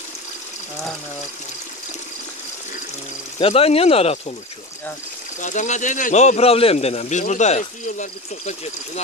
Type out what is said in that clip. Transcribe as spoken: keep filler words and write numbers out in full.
Ha, narahat olur. Ya dayı niyə narahat olur ki? Qadına denən No problem denən, biz buradayıq. Yollar biz çoxdan getmişik.